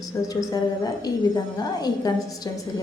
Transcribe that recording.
So చూసారు కదా, ఈ విధంగా ఈ కన్సిస్టెన్సీలో.